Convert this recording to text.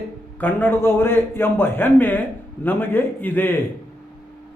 ಕನ್ನಡದವರೇ ಎಂಬ ಹೆಮ್ಮೆ ನಮಗೆ ಇದೆ.